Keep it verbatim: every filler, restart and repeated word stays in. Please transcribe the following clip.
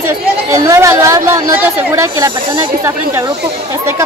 El no evaluarlo no te asegura que la persona que está frente al grupo esté capacitado.